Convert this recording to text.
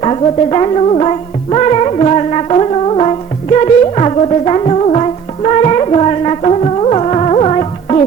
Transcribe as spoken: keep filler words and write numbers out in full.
আগত জানো হয় মরার ঘর না কোনো হয়, যদি আগত জানো হয় মরার ঘর না কোনো হয়।